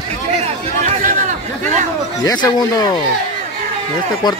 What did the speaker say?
10 segundos de este cuarto.